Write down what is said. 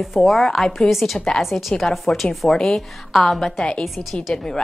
I previously took the SAT, got a 1440, but the ACT did me right.